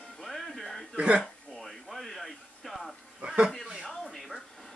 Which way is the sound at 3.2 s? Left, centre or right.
Right.